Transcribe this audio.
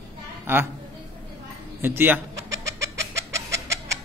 आ, एती आ।